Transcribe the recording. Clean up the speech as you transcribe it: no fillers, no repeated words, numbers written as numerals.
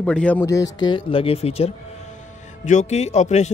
बढ़िया मुझे इसके लगे फीचर, जो कि ऑपरेशन।